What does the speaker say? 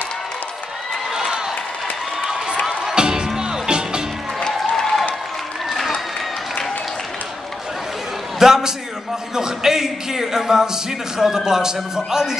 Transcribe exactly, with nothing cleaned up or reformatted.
Dames en heren, mag ik nog één keer een waanzinnig groot applaus hebben voor al die